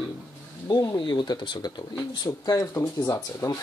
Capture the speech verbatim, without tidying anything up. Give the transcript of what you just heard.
Бум, и вот это все готово. И все, какая автоматизация. Там.